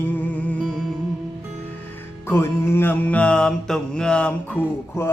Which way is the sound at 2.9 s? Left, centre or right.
Left.